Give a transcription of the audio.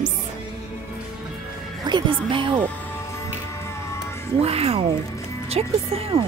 Look at this belt. Wow. Check this out.